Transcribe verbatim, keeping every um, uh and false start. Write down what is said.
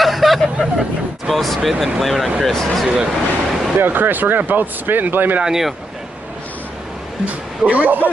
Both spit and then blame it on Chris. See, look. Yo, Chris, we're gonna both spit and blame it on you. Okay. It was